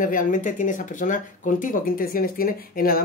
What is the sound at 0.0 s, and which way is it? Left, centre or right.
Speech, left.